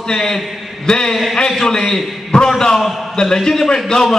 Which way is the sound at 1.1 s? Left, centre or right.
Centre.